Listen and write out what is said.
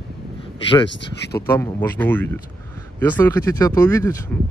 Жесть, что там можно увидеть. Если вы хотите это увидеть,